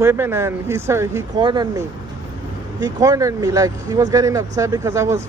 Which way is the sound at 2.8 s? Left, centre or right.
Centre.